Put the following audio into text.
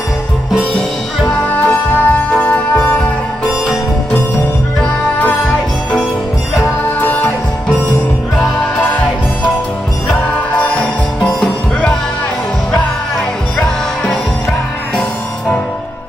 Rise, rise, rise, rise, rise, rise, rise, rise, rise, rise.